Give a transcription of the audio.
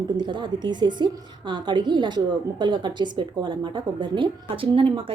ఉంటుంది కదా, అది తీసేసి కడిగి ఇలా ముక్కలుగా కట్ చేసి పెట్టుకోవాలన్నమాట కొబ్బరిని. ఆ చిన్న నిమ్మకాయ.